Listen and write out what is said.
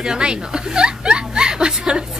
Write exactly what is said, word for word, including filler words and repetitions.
じゃないの。マサル。